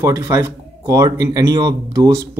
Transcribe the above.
45 caught in any of those.